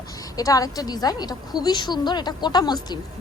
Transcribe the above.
এটা আরেকটা ডিজাইন, এটা খুবই সুন্দর, এটা কোটা মসলিন।